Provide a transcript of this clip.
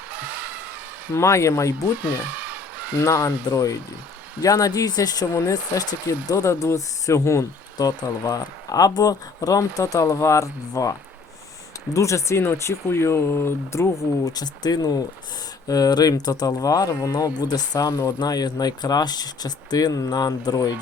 Має майбутнє на Андроїді. Я надіюся, що вони все ж таки додадуть Shogun Total War або Rome Total War 2. Дуже сильно очікую другу частину Рим Total War, воно буде саме одна із найкращих частин на Android.